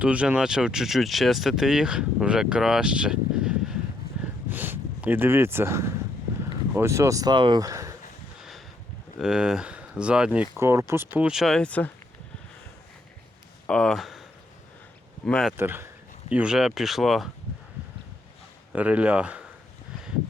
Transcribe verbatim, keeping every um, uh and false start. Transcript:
Тут вже почав чуть-чуть чистити їх, вже краще. І дивіться, ось ось ставив е, задній корпус, виходить, а метр. І вже пішла риля.